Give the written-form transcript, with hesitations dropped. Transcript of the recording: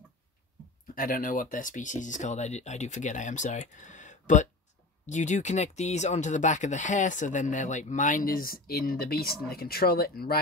I don't know what their species is called. I do forget, I am sorry. But you do connect these onto the back of the hair, so then their like mind is in the beast and they control it and ride.